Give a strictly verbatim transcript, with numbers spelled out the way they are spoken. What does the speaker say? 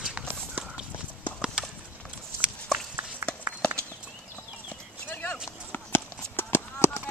Let's go.